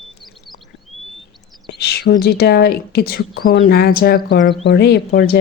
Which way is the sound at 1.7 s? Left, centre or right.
Left.